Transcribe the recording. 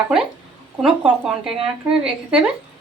করে কোনো কন্টেনার করে রেখে দেবে।